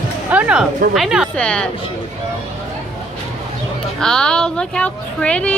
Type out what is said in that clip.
Oh no, I know. Oh, look how pretty.